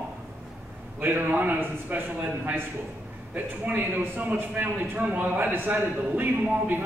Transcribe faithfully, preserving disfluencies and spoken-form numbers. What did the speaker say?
Later on, I was in special ed in high school. At twenty, there was so much family turmoil, I decided to leave them all behind.